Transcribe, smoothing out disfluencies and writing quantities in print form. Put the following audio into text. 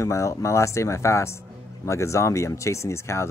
My last day of my fast, I'm like a zombie. I'm chasing these cows.